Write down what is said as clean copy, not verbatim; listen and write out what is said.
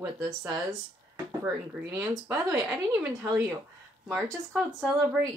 What this says for ingredients. By the way, I didn't even tell you. March is called Celebrate.